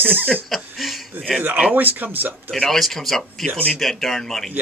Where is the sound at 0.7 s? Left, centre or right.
Centre.